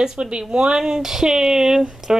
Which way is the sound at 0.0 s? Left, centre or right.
Right.